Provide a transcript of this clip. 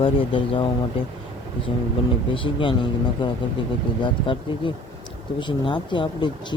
ગારિયાધાર જવા માટે. પછી અમે બંને બેસી ગયા ને એ નખરા કરતી કરતી દાંત કાઢતી હતી. તો પછી નાથી આપણે.